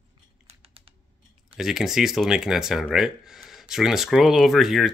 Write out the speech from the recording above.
As you can see, still making that sound, right? So we're going to scroll over here.